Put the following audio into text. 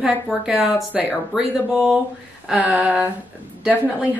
Workouts. They are breathable, definitely.